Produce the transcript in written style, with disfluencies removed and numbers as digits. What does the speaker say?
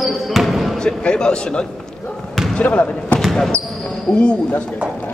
Kayo ba sunod? Sino kalaban niya? Ooh, that's good.